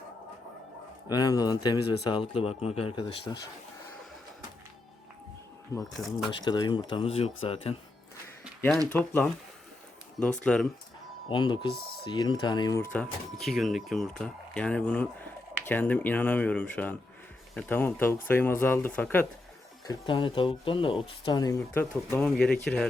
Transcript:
Önemli olan temiz ve sağlıklı bakmak arkadaşlar. Bakalım, başka da yumurtamız yok zaten. Yani toplam dostlarım 19-20 tane yumurta, 2 günlük yumurta. Yani bunu kendim inanamıyorum şu an. Ya tamam, tavuk sayım azaldı fakat 40 tane tavuktan da 30 tane yumurta toplamam gerekir her.